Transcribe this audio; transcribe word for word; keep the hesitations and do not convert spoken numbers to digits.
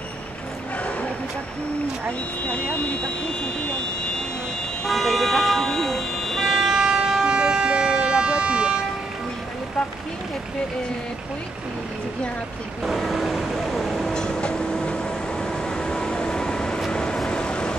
Il y a des parkings à l'extérieur, mais les parkings sont payants. On paye le parking. Tu laisses les- la voiture. Oui. Le parking et puis, et puis tu, Tu viens à pied.